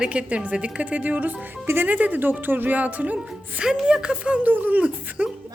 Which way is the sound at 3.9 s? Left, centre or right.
Centre.